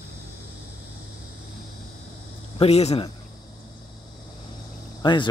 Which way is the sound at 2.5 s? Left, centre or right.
Left.